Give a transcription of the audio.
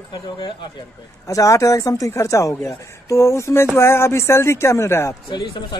खर्च हो गया 8,000 रुपये। अच्छा, 8,000 समथिंग खर्चा हो गया। तो उसमें जो है अभी सैलरी क्या मिल रहा है आपको? सैलरी समय।